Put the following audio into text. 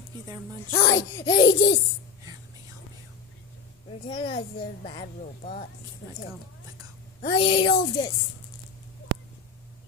You there, Munch. I hate this. Here, let me help you. Pretend I'm a bad robot. Let go. Let go. I hate all this.